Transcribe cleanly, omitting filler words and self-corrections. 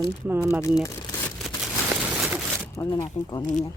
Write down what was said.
Mga magnet. Huwag na natin kunin yan.